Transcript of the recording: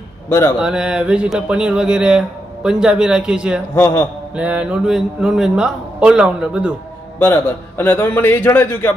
બરાબર. અને વેજીટેબલ પનીર વગેરે, પંજાબી રાખીએ છીએ. હા હા. ને નોનવેજમાં ઓલરાઉન્ડર બધું. બરાબર. અને તમે મને એ જણાવી દો કે.